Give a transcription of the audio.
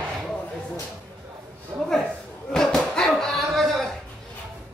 もう一回。